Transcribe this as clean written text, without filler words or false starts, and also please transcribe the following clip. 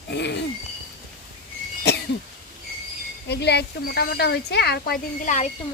এগুলো একটু মোটা মোটা হয়েছে, আর কয়দিন গেলে আরেকটু।